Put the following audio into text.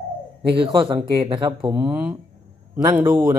นี่คือข้อสังเกตนะครับ ผม นั่งดูนะ